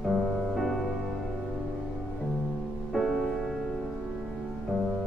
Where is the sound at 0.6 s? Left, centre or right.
Centre.